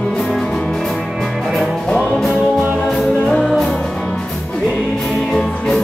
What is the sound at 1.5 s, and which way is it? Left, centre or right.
Music, centre.